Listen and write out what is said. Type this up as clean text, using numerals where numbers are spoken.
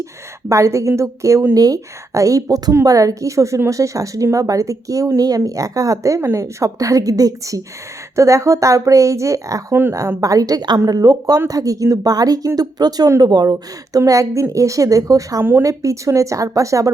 বাড়িতে কিন্তু কেউ নেই। এই প্রথমবার আর কি শ্বশুরমশাই শাশুড়ি মা বাড়িতে কেউ নেই, আমি একা হাতে মানে সবটা আর কি দেখছি। তো দেখো তারপরে এই যে এখন বাড়িটা আমরা লোক কম থাকি, কিন্তু বাড়ি কিন্তু প্রচণ্ড বড়। তোমরা একদিন এসে দেখো, সামনে পিছনে চারপাশে আবার।